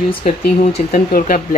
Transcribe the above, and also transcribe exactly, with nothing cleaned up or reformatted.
Use करती हूँ Chiltan pure का।